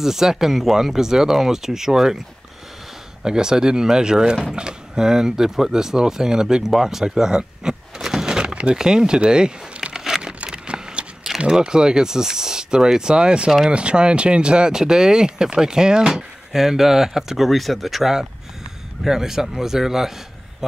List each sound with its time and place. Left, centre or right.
0.0 s speech: centre
3.3 s speech: centre
9.9 s crumpling: centre
10.4 s a sound: right
11.4 s speech: right
16.5 s speech: centre